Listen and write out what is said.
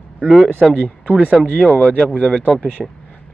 Le samedi. Tous les samedis, on va dire que vous avez le temps de pêcher.